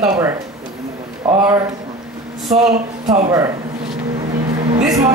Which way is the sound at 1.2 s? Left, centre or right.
Centre.